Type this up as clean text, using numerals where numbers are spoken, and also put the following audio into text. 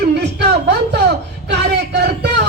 निष्ठावंत कार्यकर्ते.